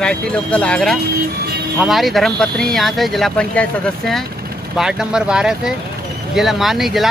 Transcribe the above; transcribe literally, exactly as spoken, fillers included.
राष्ट्रीय लोकदल आगरा। हमारी धर्मपत्नी यहाँ से जिला पंचायत सदस्य हैं, वार्ड नंबर बारह से जिला माननीय जिला।